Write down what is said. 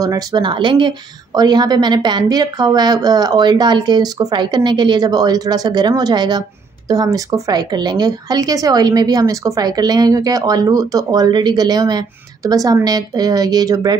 Donuts बना लेंगे। और यहाँ पे मैंने पैन भी रखा हुआ है ऑयल डाल के इसको फ्राई करने के लिए। जब ऑयल थोड़ा सा गर्म हो जाएगा तो हम इसको फ्राई कर लेंगे। हल्के से ऑयल में भी हम इसको फ्राई कर लेंगे क्योंकि आलू तो ऑलरेडी गले हुए हैं। तो बस हमने ये जो ब्रेड।